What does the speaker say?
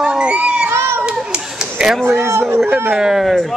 Emily's the winner.